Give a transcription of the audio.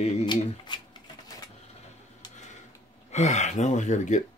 Now I gotta get